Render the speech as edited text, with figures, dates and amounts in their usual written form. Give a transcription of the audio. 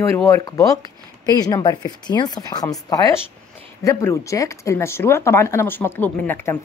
Your workbook, page number 15، صفحة 15. The project، المشروع. طبعا أنا مش مطلوب منك تنفيذ.